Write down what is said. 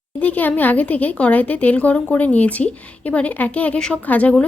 এদিকে আমি আগে থেকে কড়াইতে তেল গরম করে নিয়েছি। এবারে একে একে সব খাজাগুলো